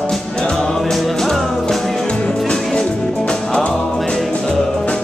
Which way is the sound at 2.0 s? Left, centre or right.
Left.